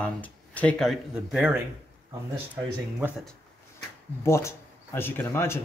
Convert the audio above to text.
And take out the bearing and this housing with it. But as you can imagine,